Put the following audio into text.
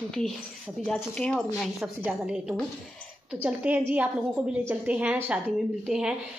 क्योंकि सभी जा चुके हैं और मैं ही सबसे ज़्यादा लेट हूँ। तो चलते हैं जी, आप लोगों को भी ले चलते हैं, शादी में मिलते हैं।